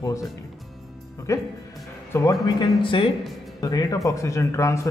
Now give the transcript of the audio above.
Oppositely. Okay, so what we can say, the rate of oxygen transfer